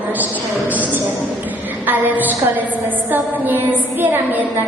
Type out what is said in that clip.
Na szczęście, ale w szkole złe stopnie zbieram jednak.